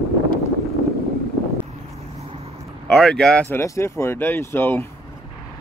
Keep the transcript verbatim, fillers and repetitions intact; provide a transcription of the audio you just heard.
All right, guys, so that's it for today. So.